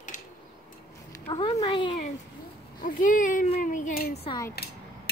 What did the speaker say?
I'll hold my hand. I'll get it in when we get inside.